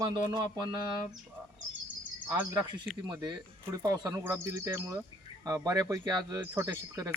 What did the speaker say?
बांधवांनो, आपण आज द्राक्ष शेतीमध्ये थोडी पावसानं उघडाप दिली, त्यामुळं बऱ्यापैकी आज छोट्या शेतकऱ्याचं.